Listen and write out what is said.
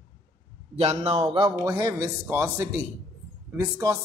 जानना होगा, वो है विस्कोसिटी।